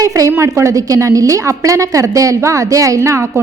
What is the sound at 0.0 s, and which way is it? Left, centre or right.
A woman's voice, right.